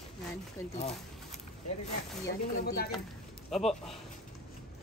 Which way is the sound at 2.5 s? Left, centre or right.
Left.